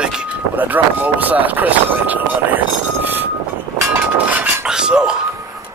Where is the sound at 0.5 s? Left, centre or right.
Right.